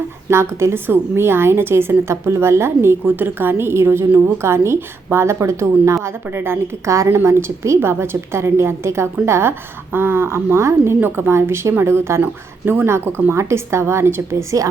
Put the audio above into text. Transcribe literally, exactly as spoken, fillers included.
నాకు తెలుసు మీ ఆయన చేసిన తప్పుల వల్ల నీ కూతురు కానీ ఈరోజు నువ్వు కానీ బాధపడుతూ ఉన్నా, బాధపడడానికి కారణం అని చెప్పి బాబా చెప్తారండి. అంతేకాకుండా అమ్మ నిన్ను ఒక విషయం అడుగుతాను, నువ్వు నాకు ఒక మాట ఇస్తావా అని చెప్పేసి.